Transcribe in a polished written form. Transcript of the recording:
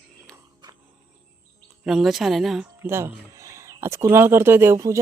रंग छान आहे ना. जा, आज कुणाल करतोय देवपूजा.